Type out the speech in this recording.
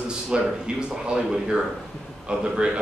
The celebrity. He was the Hollywood hero of the